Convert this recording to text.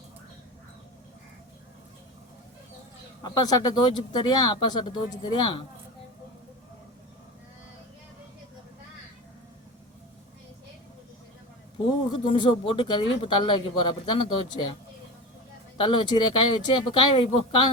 அப்பா சட்டை துவைச்சு தரியா? அப்பா சட்டை துவைச்சு தரியா? பூவுக்கு துணி சோப்பு போட்டு கழுவி இப்போ தள்ள வைக்க போகிற. அப்படி தானே துவைச்சு தள்ள வச்சுக்கிறியா? காய வச்சு அப்போ காய வைப்போம்.